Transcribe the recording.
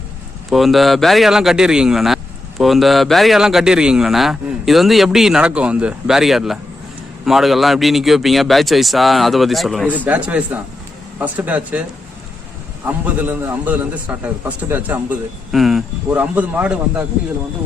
இப்போ இந்த பேரிகார்டெலாம் கட்டியிருக்கீங்களாண்ணே? இப்போ இந்த பேரிகார்டெலாம் கட்டியிருக்கீங்களாண்ணே? இது வந்து எப்படி நடக்கும்? வந்து பேரிகார்டில் மாடுகள்லாம் எப்படி நிற்க வைப்பீங்க? பேட்ச் வைஸா? அதை பற்றி சொல்லுங்கள். இது பேட்ச் வைஸ் தான். ஃபர்ஸ்ட் பேட்ச் 50லேருந்து ஸ்டார்ட் ஆகுது. First batch 50. ஒரு 50 மாடு வந்தாக்க இதுல வந்து.